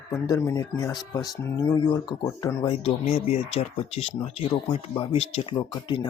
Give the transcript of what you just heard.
15 મિનિટની આસપાસ New York cotton વાયદો મે 2025નો 0.22 જેટલો ઘટીને.